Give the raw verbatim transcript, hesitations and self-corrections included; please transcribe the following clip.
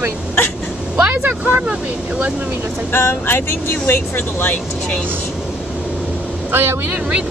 Why is our car moving? It was moving a second. Um, I think you wait for the light to change. Oh yeah, we didn't read.